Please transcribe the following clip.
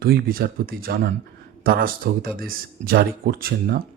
দুই বিচারপতি জানান, তারা স্থগিতাদেশ জারি করছেন না।